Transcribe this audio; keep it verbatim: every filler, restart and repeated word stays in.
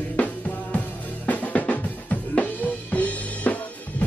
(no speech)